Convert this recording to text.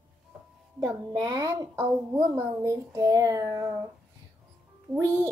The man or woman lived there. We